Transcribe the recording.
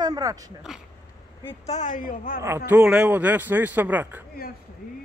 Mračne. I ta i ova. A tu levo, desno isto mrak. Jeste.